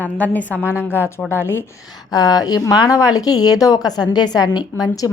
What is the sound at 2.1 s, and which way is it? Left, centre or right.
A woman's voice, left.